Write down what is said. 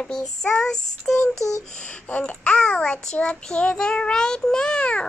Be so stinky, and I'll let you appear there right now.